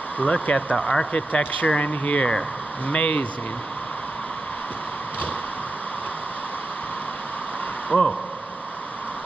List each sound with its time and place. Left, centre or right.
0.2 s speech: left
7.9 s speech: left